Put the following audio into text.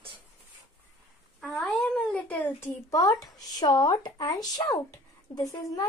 I am a little teapot, short and shout. This is my